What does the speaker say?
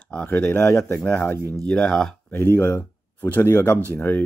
啊，佢哋咧一定咧嚇願意咧嚇俾呢個付出呢個金錢去。